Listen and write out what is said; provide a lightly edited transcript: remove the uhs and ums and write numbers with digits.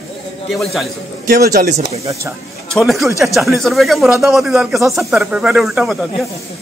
केवल 40 रुपये। केवल 40 रुपये का। अच्छा, छोले कुलचा 40 रुपये के, मुरादाबादी दाल के साथ 70 रुपये। मैंने उल्टा बता दिया।